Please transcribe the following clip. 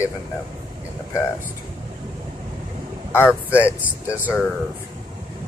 Given them in the past. Our vets deserve.